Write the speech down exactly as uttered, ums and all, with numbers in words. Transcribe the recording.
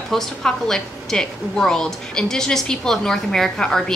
Post-apocalyptic world, indigenous people of North America are being